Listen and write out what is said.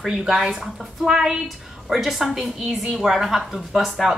For you guys on the flight, or just something easy where I don't have to bust out